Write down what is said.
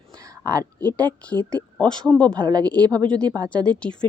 আর এটা খেতে অসম্ভব ভালো লাগে। এভাবে যদি বাচ্চাদের টিফিন।